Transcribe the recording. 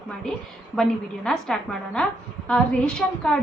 ಮಾಡಿ. ಬನ್ನಿ, ವಿಡಿಯೋನ ಸ್ಟಾರ್ಟ್ ಮಾಡೋಣ. Ration card.